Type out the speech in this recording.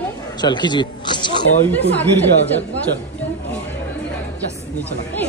चल खींचिए। और कोई गिर गया। चल यस नहीं चला।